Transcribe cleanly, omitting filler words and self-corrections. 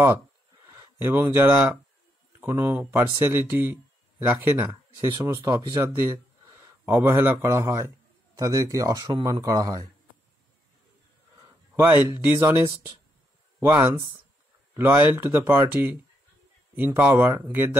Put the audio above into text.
সৎ এবং যারা কোনো পার্সিয়ালিটি রাখে না, সে সমস্ত অফিসারদের অবহেলা করা হয়, তাদেরকে অসম্মান করা হয়। While dishonest ones loyal to the party in power get the